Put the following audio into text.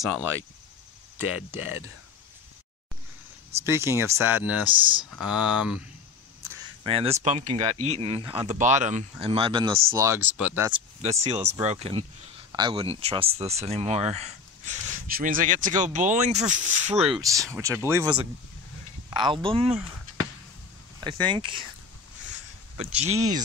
It's not like dead dead. Speaking of sadness, man, this pumpkin got eaten on the bottom. It might have been the slugs, but that seal is broken. I wouldn't trust this anymore. Which means I get to go bowling for fruit, which I believe was an album, I think. But geez.